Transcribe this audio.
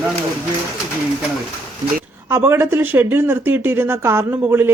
ഓടിച്ച് ജീവിക്കണത്. അപകടത്തിൽ ഷെഡിൽ നിർത്തിയിട്ടിരുന്ന കാറിനു മുകളിലെ.